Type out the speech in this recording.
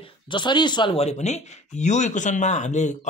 जसरी सल्भ गरे पनि यो इक्वेसनमा हामीले।